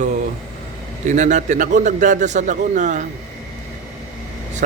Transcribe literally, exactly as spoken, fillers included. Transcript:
So, tingnan natin. Ako, nagdadasal ako na.